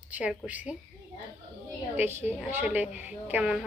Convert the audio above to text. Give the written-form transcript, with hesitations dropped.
Share করছি, দেখি আসলে কেমন।